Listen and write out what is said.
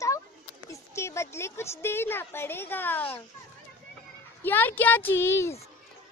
इसके बदले कुछ देना पड़ेगा। यार क्या चीज?